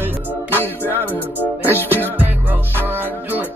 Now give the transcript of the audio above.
Yeah. Extra piece of bankroll, show how to do it.